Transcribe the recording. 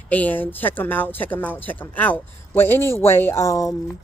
And check them out, check them out, check them out. Well, anyway,